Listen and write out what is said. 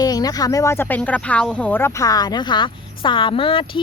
องนะคะ ไม่ว่าจะเป็นกระเพราโหระพานะคะ สามารถที่